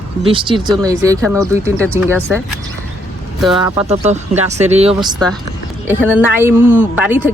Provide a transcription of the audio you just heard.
বৃষ্টির জন্য। এই যে এখানেও 2-3টা ঝিঙ্গা আছে। তো আপাতত গাছের এই অবস্থা। এখানে নাইম বাড়ি থেকে।